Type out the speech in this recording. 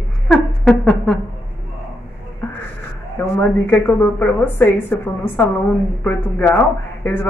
É uma dica que eu dou pra vocês. Se eu for no salão de Portugal, eles vão